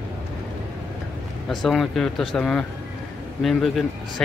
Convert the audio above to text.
Assalomu alaykum, yurtdoshlar. Mana men bugun.